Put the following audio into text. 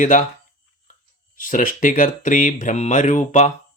സൃഷ്ടികർത്രീ ബ്രഹ്മരൂപ.